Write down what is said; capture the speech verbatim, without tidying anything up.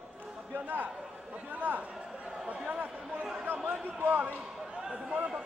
Fabiana, Fabiana, Fabiana, tá demorando pra pegar mãe de bola, hein? Tá demorando pra